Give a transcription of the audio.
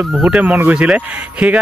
বহুতে মন গৈছিলে, সেইকাৰণে।